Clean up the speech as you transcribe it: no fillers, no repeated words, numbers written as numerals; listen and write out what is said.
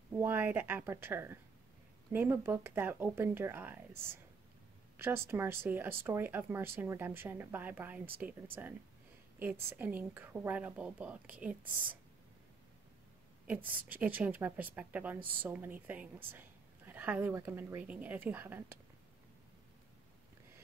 Wide Aperture. Name a book that opened your eyes. Just Mercy, A Story of Mercy and Redemption by Bryan Stevenson. It's an incredible book. It changed my perspective on so many things. I'd highly recommend reading it if you haven't.